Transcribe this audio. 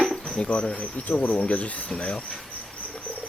이거를 이쪽으로 옮겨주실 수 있나요?